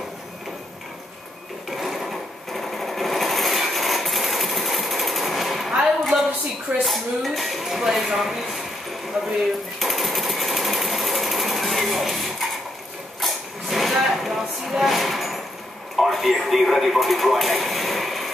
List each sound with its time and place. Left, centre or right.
1.8 s sewing machine: centre
6.8 s speech: centre
9.8 s sewing machine: centre
13.2 s a sound: centre
13.9 s music: centre
16.0 s speech: centre